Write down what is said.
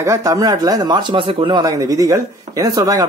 தமிழ்நாட்டுல இந்த மார்ச் மாசம் கொண்டு வந்தாங்க இந்த விதிகள். என்ன சொல்றாங்க?